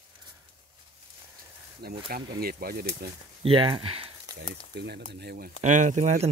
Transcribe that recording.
Này mua cám công nghiệp bỏ vô được rồi. Dạ. Tại tương lai nó thành heo mà. À, tương lai thành.